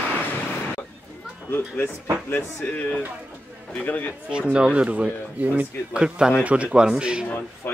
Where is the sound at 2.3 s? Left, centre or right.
Left.